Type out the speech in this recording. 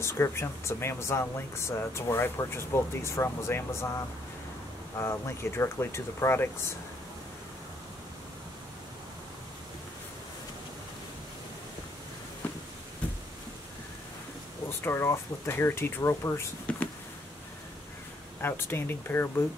Description, some Amazon links to where I purchased both these from was Amazon. Link you directly to the products. We'll start off with the Heritage Ropers. Outstanding pair of boots.